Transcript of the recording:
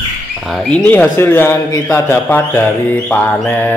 Nah, ini hasil yang kita dapat dari panen.